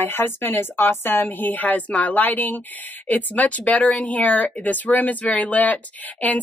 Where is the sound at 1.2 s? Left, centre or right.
Left.